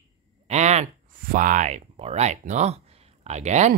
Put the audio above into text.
and 5. Alright, no? Again.